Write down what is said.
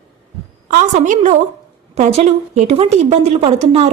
ఆ సమయంలో ప్రజలు ఎటువంటి ఇబ్బందులు పడుతున్నారు?